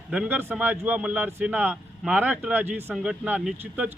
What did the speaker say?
धनगर समाज युवा मल्हार सेना महाराष्ट्र राज्य ही संघटना निश्चितच.